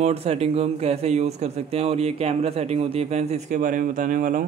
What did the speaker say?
Mode setting को हम कैसे यूज़ कर सकते हैं और ये कैमरा सेटिंग होती है फ्रेंड्स, इसके बारे में बताने वाला हूँ।